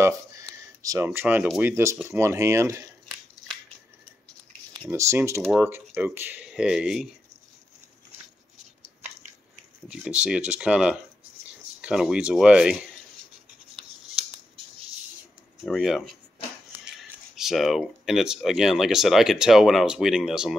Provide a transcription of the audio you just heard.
So I'm trying to weed this with one hand, and it seems to work okay. As you can see, it just kind of weeds away. There we go. So, and it's, again, like I said, I could tell when I was weeding this, I'm